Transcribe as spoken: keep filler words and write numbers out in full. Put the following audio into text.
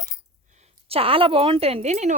చాలా బాగుంటాయండి. నేను.